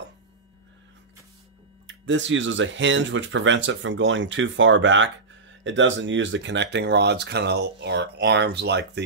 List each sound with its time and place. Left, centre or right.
1.9 s speech: right